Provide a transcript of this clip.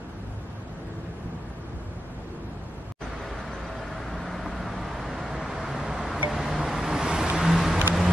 (no speech)